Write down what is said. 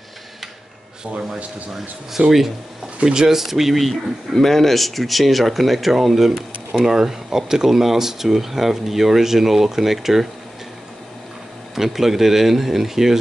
Solarmice designs. So we managed to change our connector on our optical mouse to have the original connector and plugged it in, and here's